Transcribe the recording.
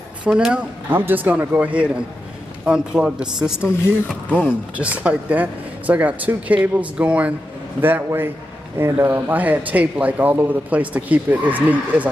For now, I'm just gonna go ahead and unplug the system here. Boom, just like that. So I got two cables going that way, and I had tape like all over the place to keep it as neat as I